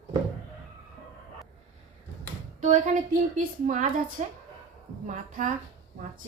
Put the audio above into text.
তো এখানে 3 পিস মাছ আছে, মাথা মাছ।